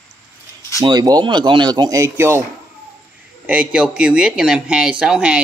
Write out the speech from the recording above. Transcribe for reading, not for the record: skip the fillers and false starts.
14 là con này là con Echo. Echo QX nha anh em, 262.